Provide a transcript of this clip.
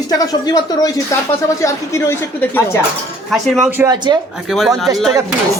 টাকা সবজি ভাত তো রয়েছে, তার পাশাপাশি আর কি কি রয়েছে একটু দেখিয়ে দাও। আচ্ছা, খাসির মাংস আছে। 50 একেবারে লাল লাল টাকা পিস।